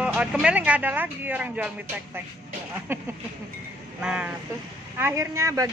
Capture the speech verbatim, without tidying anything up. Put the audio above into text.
Oh, Kemele nggak ada lagi orang jual mie tek-tek. Nah, tuh akhirnya bagi.